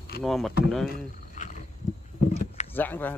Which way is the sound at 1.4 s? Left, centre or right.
Left.